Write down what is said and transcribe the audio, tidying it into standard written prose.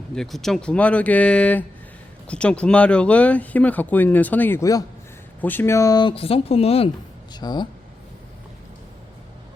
이제 9.9마력을 힘을 갖고 있는 선핵이고요. 보시면 구성품은 자,